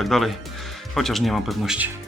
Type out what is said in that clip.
Tak dalej, chociaż nie mam pewności.